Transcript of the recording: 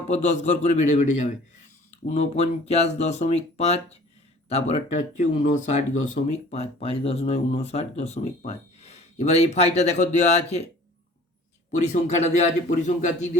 পর 10 ঘর করে বেড়ে বেড়ে যাবে। 49.5, তারপর একটা হচ্ছে 59.5, 5 10 9, 59.5। এবার এই ফাইটা দেখো দেওয়া আছে, পরিসংখ্যাটা দেওয়া আছে। পরিসংখ্যা কী?